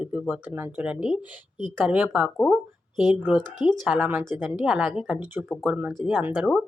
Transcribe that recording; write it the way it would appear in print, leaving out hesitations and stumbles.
చూపిపోతున్నాను చూడండి. ఈ కరివేపాకు హెయిర్ గ్రోత్కి చాలా మంచిదండి. అలాగే కంటి చూపుకు కూడా మంచిది. అందరూ.